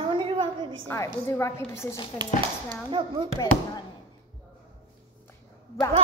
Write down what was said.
I want to do rock, paper, scissors. All right, we'll do rock, paper, scissors for the next round. No, move. Right, not it. Rock,